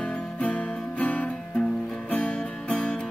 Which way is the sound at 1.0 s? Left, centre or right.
Left.